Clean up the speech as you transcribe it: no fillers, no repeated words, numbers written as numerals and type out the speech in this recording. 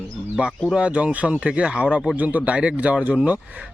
Bankura junction থেকে হাওড়া পর্যন্ত direct যাওয়ার জন্য।